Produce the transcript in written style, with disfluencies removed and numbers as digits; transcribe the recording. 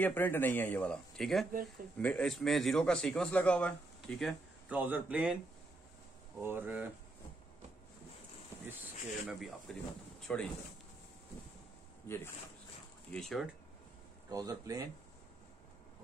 ये प्रिंट नहीं है ये वाला, ठीक है। इसमें जीरो का सीक्वेंस लगा हुआ है, ठीक है। ट्राउजर प्लेन, और इसके मैं भी आपको दिखाता हूँ, छोड़िए ये देखिए इसका, ये shirt, trouser plane.